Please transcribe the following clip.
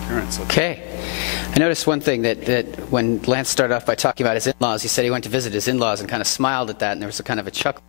Appearance. Okay. I noticed one thing that when Lance started off by talking about his in-laws, he said he went to visit his in-laws and kind of smiled at that, and there was a kind of a chuckle.